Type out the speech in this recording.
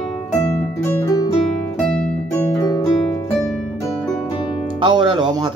Ahora lo vamos a